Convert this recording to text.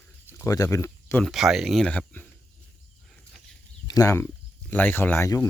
ก็จะเป็นต้นไผ่อย่างนี้แหละครับ น้ำไหลเข้าหลายอยุ่